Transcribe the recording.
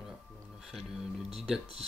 Voilà, on a fait le didacticiel.